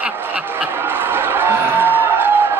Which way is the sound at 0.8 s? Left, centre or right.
Right.